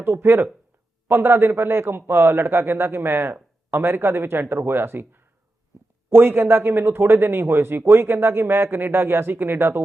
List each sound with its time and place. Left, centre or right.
0.0 s a man's voice: right